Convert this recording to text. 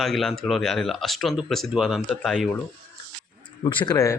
ಆಗಿಲ್ಲ ಅಂತ ಹೇಳೋರು ಯಾರಿಲ್ಲ. ಅಷ್ಟೊಂದು ಪ್ರಸಿದ್ಧವಾದಂಥ ತಾಯಿಯವಳು. ವೀಕ್ಷಕರೇ.